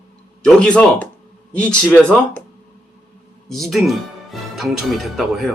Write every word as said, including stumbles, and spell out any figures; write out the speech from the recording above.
여기서 이 집에서 이 등이 당첨이 됐다고 해요.